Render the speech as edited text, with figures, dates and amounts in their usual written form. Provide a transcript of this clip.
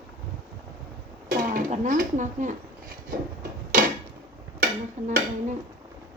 ป๋าก็นักนักเนี่ย นักขนาดเลยเนี่ย